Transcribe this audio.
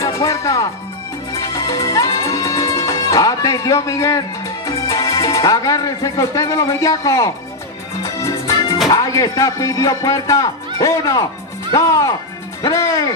La puerta. Atención, Miguel. Agárrense con ustedes los bellacos. Ahí está, pidió puerta. 1, 2, 3.